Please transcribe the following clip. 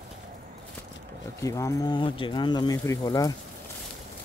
Por aquí vamos llegando a mi frijolar.